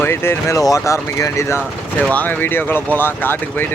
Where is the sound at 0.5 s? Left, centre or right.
Left.